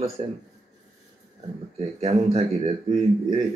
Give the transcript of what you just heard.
আছেন? কেমন থাকি রে তুই?